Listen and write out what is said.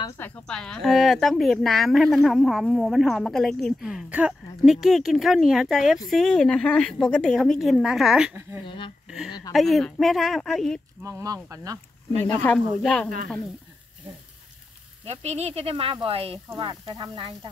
ำใส่เข้าไปนะ เออ ต้องบีบน้ำให้มันหอมหอมๆหมูมันหอมมันก็เลยกินข้าวนิกกี้กินข้าวเหนียวจาก FC นะคะ ปกติเขาไม่กินนะคะ เดี๋ยวนะเดี๋ยวแม่ทำ เอาอีกแม่ท่าเอาอีก มองมองก่อนเนาะ นี่นะคะ หมูย่างนะคะนี่ เดี๋ยวปีนี้จะได้มาบ่อย เพราะว่าไปทำนาอยู่ทาง